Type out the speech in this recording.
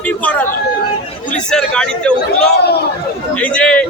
পরালো, পুলিশের গাড়িতে উঠলো। এই যে।